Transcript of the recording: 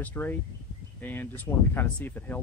Rate, and just wanted to kind of see if it held.